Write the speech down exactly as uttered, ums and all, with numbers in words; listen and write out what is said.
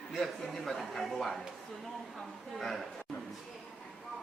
เลือกขึ้นขึ้นมาถึงครั้งเมื่อวานเนี่ย ซูโน่เขาคือ อ่า